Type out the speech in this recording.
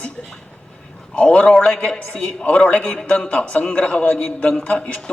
ಅವರೊಳಗೆ ಇದ್ದಂಥ, ಸಂಗ್ರಹವಾಗಿ ಇದ್ದಂಥ ಎಷ್ಟೋ.